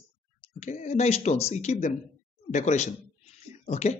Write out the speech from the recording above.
Okay, nice stones. You keep them decoration. Okay.